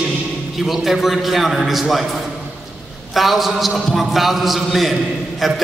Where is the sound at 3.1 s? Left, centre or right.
Centre.